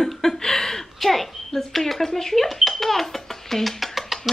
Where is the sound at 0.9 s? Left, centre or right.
Centre.